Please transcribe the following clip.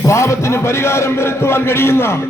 പാപത്തിന് പരിഹാരം വരുത്തുവാൻ കഴിയുന്ന.